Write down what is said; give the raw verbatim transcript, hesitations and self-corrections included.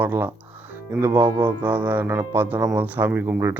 வரலாம். இந்த பாபாவுக்காக பார்த்து நம்ம வந்து சாமி கும்பிட்டுட்டு.